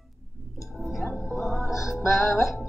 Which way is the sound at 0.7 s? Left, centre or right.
Centre.